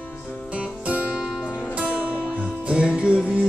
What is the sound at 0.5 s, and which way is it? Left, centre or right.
Music, right.